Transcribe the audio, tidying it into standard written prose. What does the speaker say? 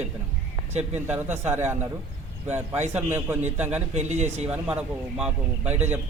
చెప్పినాం. చెప్పిన తర్వాత సరే అన్నారు. పైసలు మేము కొన్ని ఇస్తాం కానీ పెళ్లి చేసి ఇవ్వని మాకు బయట.